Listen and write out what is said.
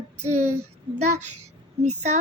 Misal.